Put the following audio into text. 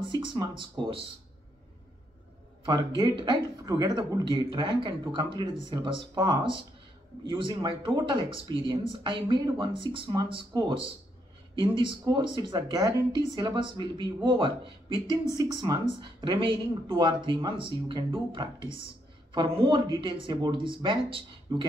6 months course for GATE, right? To get the good GATE rank and to complete the syllabus fast, using my total experience, I made one 6 months course. In this course, it's a guarantee syllabus will be over within 6 months. Remaining 2 or 3 months, you can do practice. For more details about this batch, you can